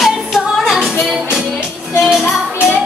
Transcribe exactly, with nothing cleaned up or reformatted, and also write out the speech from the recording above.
Persona que me erice la piel.